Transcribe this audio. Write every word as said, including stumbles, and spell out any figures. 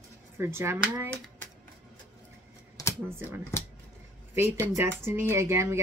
For Gemini, what's that one? Faith and Destiny. Again, we got